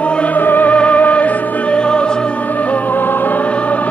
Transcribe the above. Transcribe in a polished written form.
예수의 충만.